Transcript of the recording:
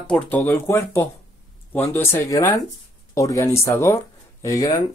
Por todo el cuerpo, cuando es el gran organizador, el gran